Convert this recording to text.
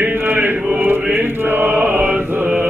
Binecuvintează.